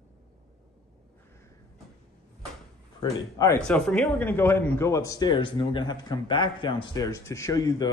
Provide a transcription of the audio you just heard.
Pretty. All right, so from here, we're gonna go ahead and go upstairs, and then we're gonna have to come back downstairs to show you the